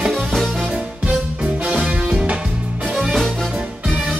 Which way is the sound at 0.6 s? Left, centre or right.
Right.